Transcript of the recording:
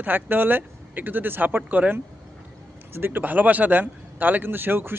থাকতে হলে একটু যদি সাপোর্ট করেন, যদি একটু ভালোবাসা দেন, তাহলে কিন্তু সেও খুশি।